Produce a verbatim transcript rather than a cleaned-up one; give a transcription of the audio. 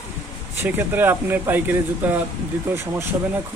সেক্ষেত্রে আপনার পাইকারি জুতা দিতেও সমস্যা হবে না।